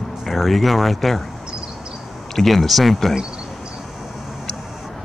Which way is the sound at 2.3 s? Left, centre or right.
Centre.